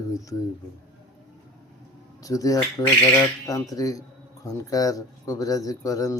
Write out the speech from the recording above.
হইতে হইব। যদি আপনারা যারা তান্ত্রিক খনকার কবিরাজি করেন।